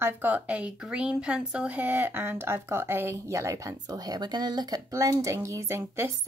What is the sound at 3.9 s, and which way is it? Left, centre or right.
Speech, right.